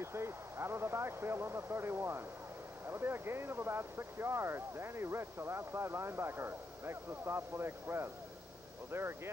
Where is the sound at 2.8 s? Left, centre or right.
Right.